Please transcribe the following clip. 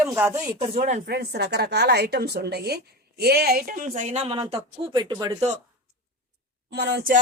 కాదు, ఇక్కడ చూడండి ఫ్రెండ్స్, రకరకాల ఐటమ్స్ ఉన్నాయి. ఏ ఐటమ్స్ అయినా మనం తక్కువ పెట్టుబడితో మనం.